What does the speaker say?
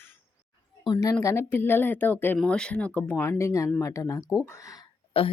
ఉన్నాను కానీ పిల్లలైతే ఒక ఎమోషన్, ఒక బాండింగ్ అనమాట నాకు.